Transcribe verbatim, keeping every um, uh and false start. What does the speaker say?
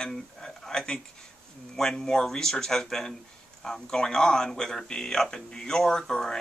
And I think when more research has been um, going on, whether it be up in New York or